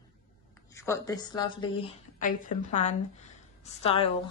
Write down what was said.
You've got this lovely open plan style